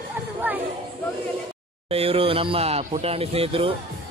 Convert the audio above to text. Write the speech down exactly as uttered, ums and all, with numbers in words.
ಇವರು ನಮ್ಮ ಪುಟಾಣಿ ಸ್ನೇಹಿತರು.